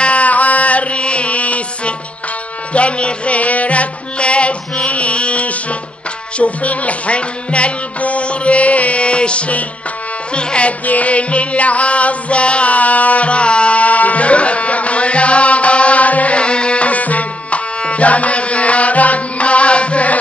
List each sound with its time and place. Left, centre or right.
0.0 s music: left
10.9 s music: left